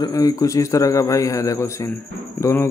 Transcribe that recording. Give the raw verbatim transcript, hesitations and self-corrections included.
कुछ इस तरह का भाई है देखो सीन दोनों।